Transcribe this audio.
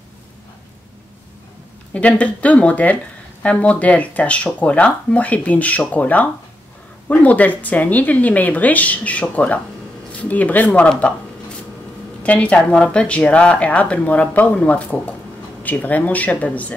إذا درت deux modèles، un modèle تاع الشوكولا محبين الشوكولا، والموديل الثاني للي ما يبغيش الشوكولا، اللي يبغي المربى. الثاني تاع المربى تجي رائعة بالمربى و noix de coco، تجي vraiment شابه بزاف.